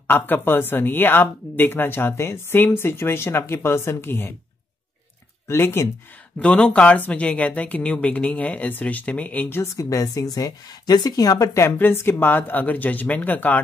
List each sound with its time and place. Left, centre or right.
0.0 s speech: left
5.5 s speech: left
6.4 s speech: centre
9.8 s speech: left
11.6 s speech: left